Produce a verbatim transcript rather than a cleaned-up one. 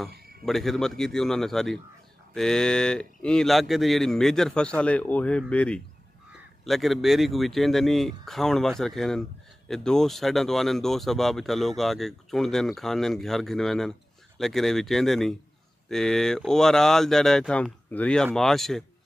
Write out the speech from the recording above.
बड़ी खिदमत की उन्होंने साडी। ते ई इलाके दी जेह्ड़ी मेजर फसल है ओह् है बेरी, लेकिन बेरी को वेचेंदे नहीं, खावण वास्ते रखे न। ये दो साइडां तो आने, दो सबब इत्थै लोग आके चुनदे न, खांदे न, घर घिन वेंदे न, लेकिन ये वेचेंदे नहीं। ते ओवरऑल जेह्ड़ा इत्थां ज़रिया माश है।